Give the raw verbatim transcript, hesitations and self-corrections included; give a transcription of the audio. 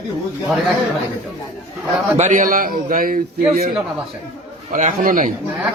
ঘরে, একই ঘরের ভিতর। বাড়িওয়ালা যাই কেউ ছিল না বাসায়। আর এখনো নাই। না।